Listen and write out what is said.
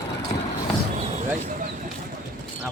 Guys.